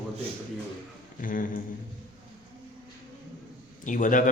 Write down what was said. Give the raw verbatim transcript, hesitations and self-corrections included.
વધે પર્યાવરણ. હમ હમ. એ બધા.